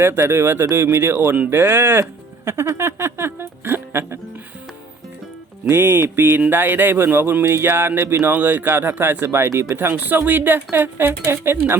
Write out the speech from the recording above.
แต่ด้วยว่าแต่ด้วยมีได้โอนเด้อ นี่ปีนได้ได้เพิ่นว่าเพิ่นมียานได้พี่น้องเอ้ยกล่าวทักทายสบายดีไปทางสวีเดนนำ